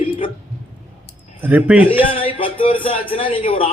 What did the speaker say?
Repeat. கல்யாணம் ஆகி 10 வருஷம் ஆச்சுன்னா நீங்க ஒரு.